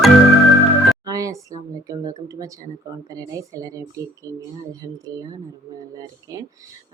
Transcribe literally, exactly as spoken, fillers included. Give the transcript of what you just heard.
Hi, அஸ்ஸலாமு அலைக்கும். Welcome to my channel Crown Paradise. எல்லோரும் எப்படி இருக்கீங்க? அல்ஹம்துலில்லாஹ், நான் ரொம்ப நல்லா இருக்கேன்.